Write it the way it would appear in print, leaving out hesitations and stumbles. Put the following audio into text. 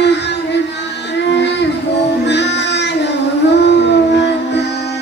Anhu.